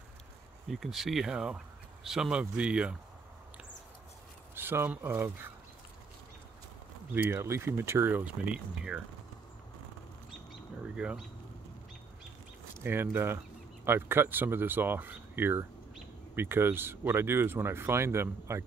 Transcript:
You can see how some of the leafy material has been eaten here. There we go. And I've cut some of this off here because what I do is when I find them, I